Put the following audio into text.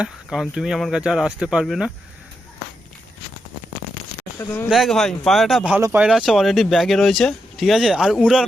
কারণ তুমি আমার কাছে আর আসতে পারবে না। দেখ ভাই, পায়রাটা ভালো পায়রা আছে, অলরেডি ব্যাগে রয়েছে, ঠিক আছে। আর উড়ার।